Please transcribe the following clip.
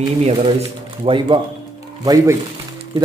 Mimi, otherwise Viva Y.